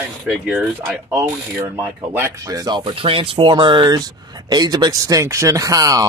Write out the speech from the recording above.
Figures I own here in my collection. Myself a Transformers Age of Extinction Hound.